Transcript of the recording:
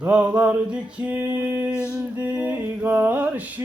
Dağlar dikildi karşı.